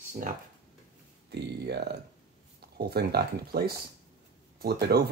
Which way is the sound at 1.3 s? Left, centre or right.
Right.